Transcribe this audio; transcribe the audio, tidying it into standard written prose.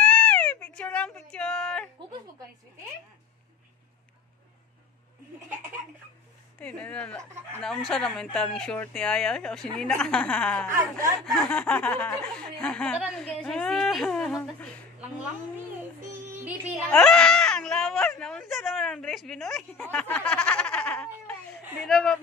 Ay, picture lang, picture. Kugos mo kay sweetie. Naumsa naman taning short ni Aya. O si Nina. Tara nang siya sweetie. Kamot na si Langlang. Bibi lang. Ah, ang lawas. Naunsa naman ang dress Binoy. Di na ba.